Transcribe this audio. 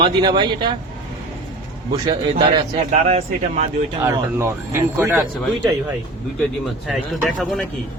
মাদিনা ভাই, এটা বসে দাঁড়ায় আছে। হ্যাঁ, দাঁড়ায় আছে, এটা মাদি, ওইটা আর ওটা নর। ডিম কয়টা আছে ভাই? দুইটাই ভাই। দুইটা ডিম আছে। হ্যাঁ, একটু দেখাবো নাকি?